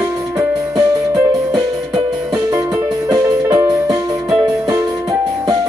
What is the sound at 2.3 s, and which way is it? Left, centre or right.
Music, right.